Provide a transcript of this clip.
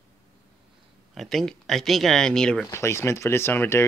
I think I need a replacement for this son of a.